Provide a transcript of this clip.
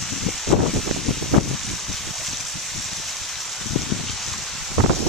(no speech)